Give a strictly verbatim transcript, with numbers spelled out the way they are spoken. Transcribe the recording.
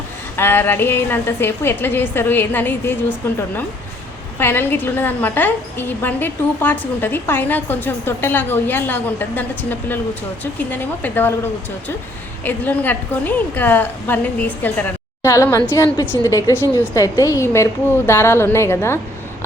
Ready అయినంతసేపు ఎట్లా చేస్తారు ఏందని ఇదే చూసుకుంటున్నాం. ఫైనల్గా ఇట్లున్నదనమాట. ఈ బండి టూ పార్ట్స్ ఉంటుంది. పైన కొంచెం తొట్టెలాగా ఉయ్యాలలాగా ఉంటుంది, దాంట్లో చిన్నపిల్లలు కూర్చోవచ్చు, కిందనేమో పెద్దవాళ్ళు కూడా కూర్చోవచ్చు. ఎద్దులను కట్టుకొని ఇంకా బండిని తీసుకెళ్తారు. చాలా మంచిగా అనిపించింది డెకరేషన్ చూస్తే అయితే. ఈ మెరుపు దారాలు ఉన్నాయి కదా.